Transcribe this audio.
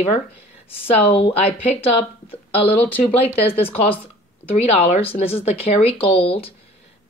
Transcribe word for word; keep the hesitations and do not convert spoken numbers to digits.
So I picked up a little tube like this. This costs three dollars, and this is the Kerrygold.